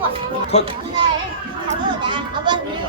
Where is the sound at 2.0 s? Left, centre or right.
Centre.